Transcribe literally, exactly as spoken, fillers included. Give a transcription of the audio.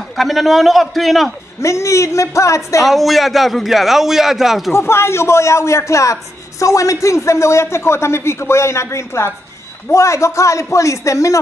Cause me no know no up to, you know. Me need me parts them. How we are talk to, girl? How we are talk to? Come on you boy, you wear Clarks. So when me things them the way you take out of my vehicle, boy, in a green Clarks. Boy, go call the police them. Me no.